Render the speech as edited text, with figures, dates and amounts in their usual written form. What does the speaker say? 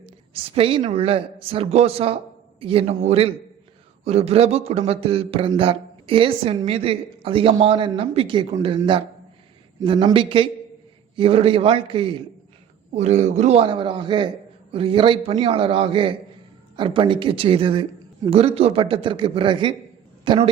Spain உள்ள சர்கோசா என்னும் ஊரில் ஒரு பிரபு குடும்பத்தில் பிறந்தார். இயேசுவின் மீது அதிகமான நம்பிக்கை கொண்டிருந்தார். இந்த நம்பிக்கை இவருடைய வாழ்க்கையில் ஒரு குருவானவராக, ஒரு இறை பணியாளராக அர்ப்பணிக்க செய்தது. குருத்துவ பட்டத்திற்கு பிறகு தன்னுடைய